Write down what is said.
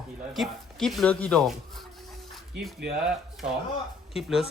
400 กิฟเหลือกี่ดอก กิฟเหลือ2 กิฟเหลือ